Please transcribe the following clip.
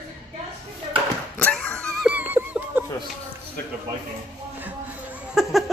Just stick to biking.